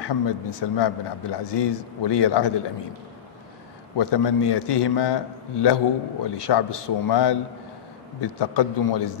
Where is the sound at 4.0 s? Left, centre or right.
Left.